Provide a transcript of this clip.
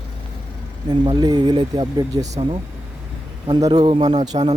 నేను మళ్ళీ వీలైతే అప్డేట్ చేస్తాను. అందరూ మన ఛానల్.